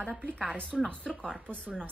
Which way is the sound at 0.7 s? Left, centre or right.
Centre.